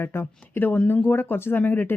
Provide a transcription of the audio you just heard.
കേട്ടോ. ഇത് ഒന്നും കൂടെ കുറച്ച് സമയം കൂടി ഇട്ട്.